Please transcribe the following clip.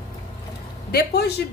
Depois de